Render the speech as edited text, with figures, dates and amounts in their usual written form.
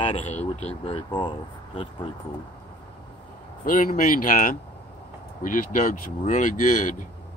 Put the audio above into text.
Idaho, which ain't very far. That's pretty cool. But in the meantime, we just dug some really good